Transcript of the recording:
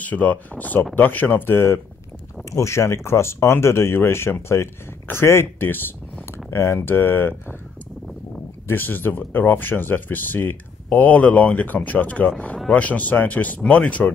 Subduction of the oceanic crust under the Eurasian plate create this, and this is the eruptions that we see all along the Kamchatka. Russian scientists monitor